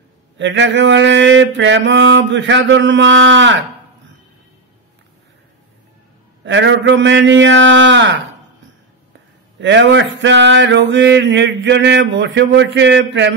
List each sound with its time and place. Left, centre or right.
0.4 s male singing: right
6.4 s male singing: right
9.6 s male singing: right